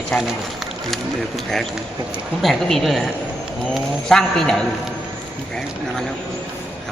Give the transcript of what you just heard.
ใช่ไหม คุณแผนของพวก ขุนแผนก็มีด้วยนะฮะอ๋อสร้างปีไหนลุง คุณแผนนานแล้ว